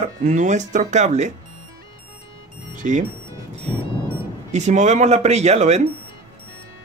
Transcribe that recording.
Nuestro cable, ¿sí? Y si movemos la perilla, ¿lo ven?